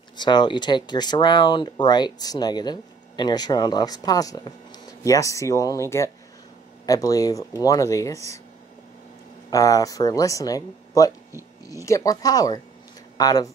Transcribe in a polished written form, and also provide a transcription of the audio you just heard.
So you take your surround right's negative and your surround left's positive. Yes, you only get, I believe, one of these for listening, but you get more power out of